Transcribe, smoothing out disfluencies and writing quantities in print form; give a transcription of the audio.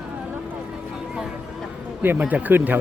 เนี่ยมันจะขึ้นแถว